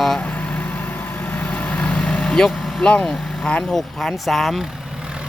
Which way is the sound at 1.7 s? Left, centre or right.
Left.